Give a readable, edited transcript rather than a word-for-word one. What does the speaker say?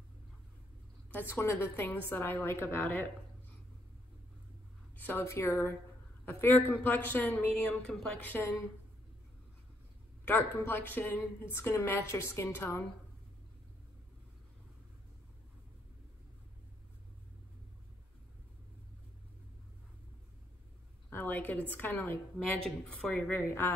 That's one of the things that I like about it. So if you're a fair complexion, medium complexion, dark complexion, it's gonna match your skin tone. I like it. It's kind of like magic before your very eyes.